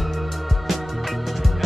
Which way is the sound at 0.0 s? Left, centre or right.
Centre.